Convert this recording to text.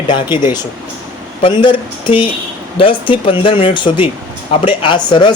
ઢાંકી દઈશું. 10થી 15 મિનિટ સુધી આપણે આ સરસ.